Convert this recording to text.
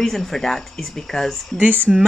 Reason for that is because this